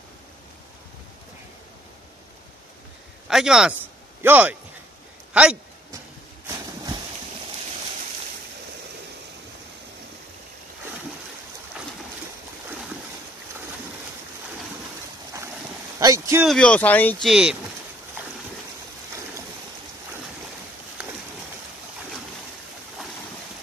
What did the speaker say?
はい、行きます。よーい。はい。はい、9秒31。